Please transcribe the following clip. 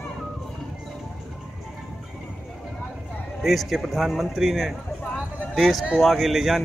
देश के प्रधानमंत्री ने देश को आगे ले जाने।